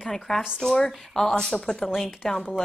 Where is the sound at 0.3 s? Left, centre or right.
Centre.